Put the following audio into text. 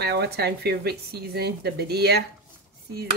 My all-time favorite season, the Badia season.